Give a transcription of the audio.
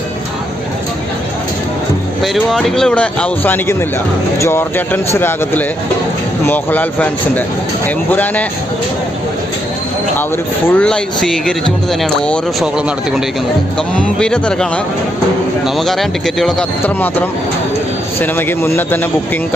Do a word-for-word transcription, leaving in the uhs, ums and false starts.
പരിപാടികൾ ഇവിടെ അവസാനിക്കുന്നില്ല. ജോർജ് ഏട്ടൻസ് രാഗത്തിലെ മോഹൻലാൽ ഫാൻസിന്റെ എമ്പുരാനെ അവർ ഫുള്ളായി സ്വീകരിച്ചുകൊണ്ട് തന്നെയാണ് ഓരോ ഷോകളും നടത്തിക്കൊണ്ടിരിക്കുന്നത്. ഗംഭീര തിരക്കാണ്. നമുക്കറിയാം, ടിക്കറ്റുകളൊക്കെ അത്രമാത്രം സിനിമയ്ക്ക് മുന്നേ തന്നെ ബുക്കിംഗ്.